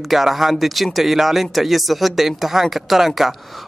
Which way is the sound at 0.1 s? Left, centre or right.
Centre.